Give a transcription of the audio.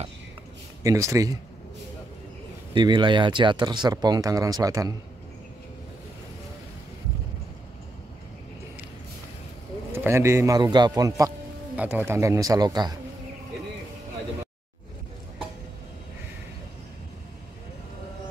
Industri di wilayah Ciater, Serpong, Tangerang Selatan. Tepatnya di Maruga Ponpak atau Tanda Nusa Loka.